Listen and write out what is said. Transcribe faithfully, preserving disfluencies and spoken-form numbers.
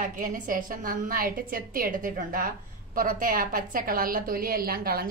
ആക്കിയതിന് ശേഷം നന്നായിട്ട് ചെത്തിയെടുത്തിട്ടുണ്ട്. ആ പുറത്തെ ആ പച്ച കളറിലെ തൊലിയെല്ലാം കളഞ്ഞ്.